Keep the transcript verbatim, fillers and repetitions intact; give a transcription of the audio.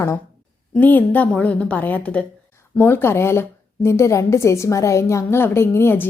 ആണോ? നീ എന്താ മോളെ ഒന്നും പറയാത്തത്? മോൾക്കറിയാലോ, നിന്റെ രണ്ട് ചേച്ചിമാരായ ഞങ്ങൾ അവിടെ എങ്ങനെയാ.